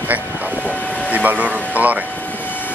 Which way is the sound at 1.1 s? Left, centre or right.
Right.